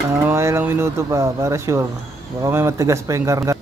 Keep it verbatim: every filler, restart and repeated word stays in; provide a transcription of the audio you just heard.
Ah, mga ilang minuto pa para sure. Baka may matigas pa yung karne.